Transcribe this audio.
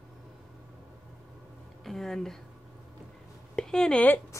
And pin it.